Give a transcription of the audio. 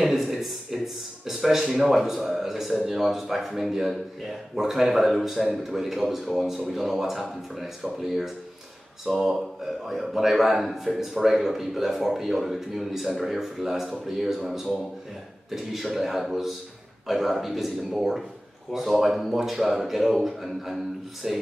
It's especially now, I'm just, as I said, you know, I'm just back from India. And we're kind of at a loose end with the way the club is going, so we don't know what's happening for the next couple of years. So when I ran Fitness for Regular People, FRP, out of the community centre here for the last couple of years when I was home, the T-shirt I had was, I'd rather be busy than bored. Of course. So I'd much rather get out and say